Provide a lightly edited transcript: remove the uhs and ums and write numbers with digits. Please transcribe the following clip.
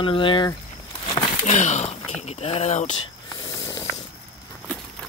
Under there. Oh, can't get that out.